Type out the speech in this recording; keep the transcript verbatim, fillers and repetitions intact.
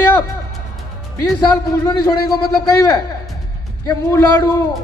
आप बीस साल पूछलो नहीं छोड़ेगा मतलब कही है कि मुंह लाडू।